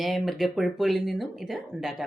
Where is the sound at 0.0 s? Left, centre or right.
Centre.